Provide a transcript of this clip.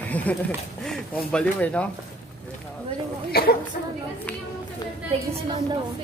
Ang baliw eh, no? Galing mo. Uy, Guzman, no? Guzman daw.